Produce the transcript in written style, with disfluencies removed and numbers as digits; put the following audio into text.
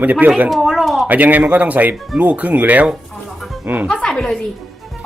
มันจะเปรี้ยวเกิน มันไม่พอหรอก อ่ะยังไงมันก็ต้องใส่ลูกครึ่งอยู่แล้ว เอาเหรออ่ะ อืม ก็ใส่ไปเลยสิ